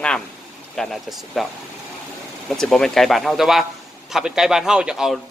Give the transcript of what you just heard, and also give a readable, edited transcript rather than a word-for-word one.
น้ำก็น่าจะสุกแล้ว มันจะบ่เป็นไก่บ้านเฮาแต่ว่า ถ้าเป็นไก่บ้านเฮาจะเอา